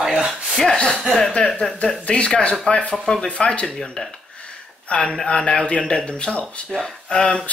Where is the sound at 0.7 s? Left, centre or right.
Centre.